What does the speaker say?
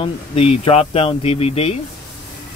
The drop-down DVD.